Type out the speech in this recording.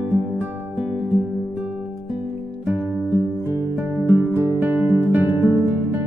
(no speech)